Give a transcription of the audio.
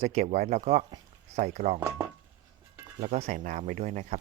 จะเก็บไว้เราก็ใส่กล่อง แล้วก็ใส่น้ำไว้ด้วยนะครับ